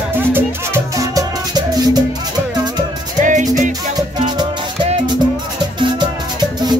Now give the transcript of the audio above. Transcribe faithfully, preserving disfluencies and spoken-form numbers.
¿Qué hiciste, abusadora? ¿Qué hiciste?